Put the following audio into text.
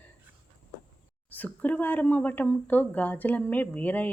శుక్రవారం అవ్వటంతో గాజులమ్మే వీరయ్య.